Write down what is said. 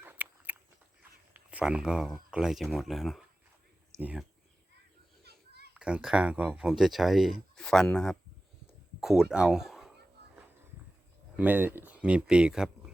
ฟันก็ใกล้จะหมดแล้วเนาะ นี่ครับ ข้างๆก็ผมจะใช้ฟันนะครับ ขูดเอา ไม่มีปีกครับ